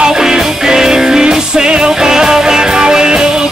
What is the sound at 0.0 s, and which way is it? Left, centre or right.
Music, centre.